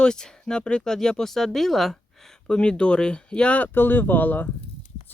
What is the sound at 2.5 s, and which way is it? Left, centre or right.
Speech, centre.